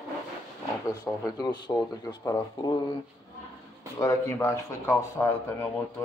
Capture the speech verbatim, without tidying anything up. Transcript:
Bom, pessoal, foi tudo solto aqui os parafusos. Agora aqui embaixo foi calçado também o motor.